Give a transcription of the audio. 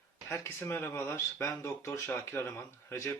Herkese merhabalar. Ben Doktor Şakir Arıman. Recep